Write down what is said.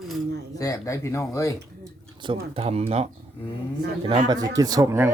แซ่บได้พี่น้องเอ้ย ส้มตำเนาะ พี่น้องบัดสิกินส้มยัง